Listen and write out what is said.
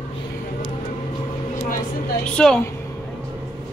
So.